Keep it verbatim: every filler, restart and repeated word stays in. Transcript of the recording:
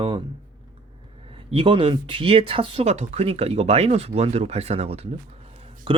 이거는 뒤에 차수가 더 크니까 이거 마이너스 무한대로 발산하거든요.